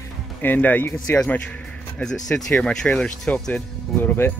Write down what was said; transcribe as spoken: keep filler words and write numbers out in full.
And uh, you can see as my as it sits here, my trailer's tilted a little bit.